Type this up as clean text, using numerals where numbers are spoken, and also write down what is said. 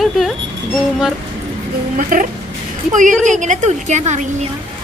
ഇത് boomer. Boomer. എനിക്ക് എങ്ങനെ തുലിക്കാൻ അറിയില്ല.